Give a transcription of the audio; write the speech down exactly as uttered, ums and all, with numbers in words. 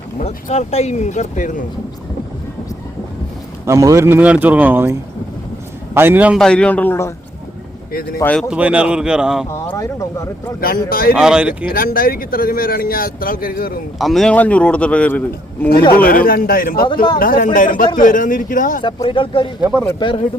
നമ്മളെ timing correct ആയിരുന്നു. നമ്മൾ വരുന്നത് കാണിച്ചു കൊടുക്കണോ നീ? അതിന് രണ്ടായിരം ഉണ്ടല്ലോടാ. ഏതിന്? പത്ത് പതിനാറ് പേർക്ക് കയറാം. ആ. ആറായിരം ഉണ്ടാവും, കാരണം ഇത്ര ആൾക്കാര്. രണ്ടായിരം. ആറായിരക്ക്. രണ്ടായിരക്ക് ഇത്ര പേരാണെങ്കിൽ എത്ര ആൾക്കാർ കയറും? അന്ന് ഞങ്ങൾ അഞ്ഞൂറ് കൊടുത്തിട്ട് കയറിയത്, മൂന്ന് പിള്ളേരും. രണ്ടായിരം പത്ത് എടാ, രണ്ടായിരം പത്ത് പേരാന്നിരിക്കടാ. സെപ്പറേറ്റ് ആൾക്കാർ. ഞാൻ പറഞ്ഞു പെർ ഹെഡ്.